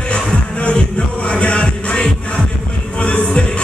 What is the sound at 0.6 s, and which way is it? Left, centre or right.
Music, left.